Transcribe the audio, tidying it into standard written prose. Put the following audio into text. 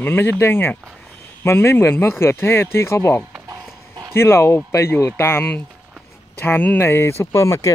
มันไม่ใช่เด้งอ่ะ มันไม่เหมือนมะเขือเทศที่เขาบอก ที่เราไปอยู่ตาม ชั้นในซูเปอร์มาร์เก็ต